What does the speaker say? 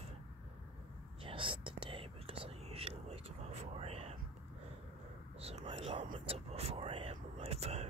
Yesterday, because I usually wake up at 4 a.m. So my alarm went up at 4 a.m. on my phone.